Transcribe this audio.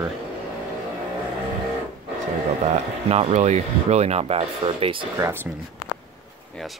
Sorry about that. Not really, really not bad for a basic Craftsman. Yeah,